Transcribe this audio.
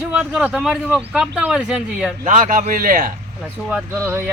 શું વાત કરો, તમારી તો કાપતા હોય છે યાર. ના કાપી લે. એટલે શું વાત કરો છો યાર?